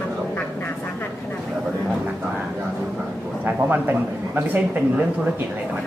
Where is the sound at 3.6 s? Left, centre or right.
Right.